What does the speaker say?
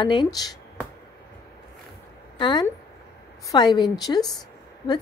1 inch and 5 inches with